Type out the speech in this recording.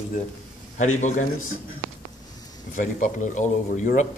The Haribo gummies, very popular all over Europe.